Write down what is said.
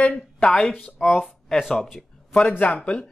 Types of sObject. For example,